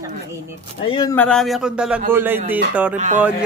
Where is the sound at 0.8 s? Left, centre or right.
Centre.